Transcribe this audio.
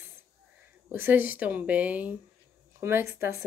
Vocês estão bem? Como é que está sendo?